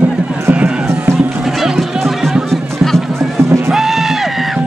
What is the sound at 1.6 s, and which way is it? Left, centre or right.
Music, centre.